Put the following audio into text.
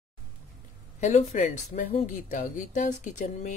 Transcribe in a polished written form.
Hello friends, मैं हूं Gita. गीता's kitchen में।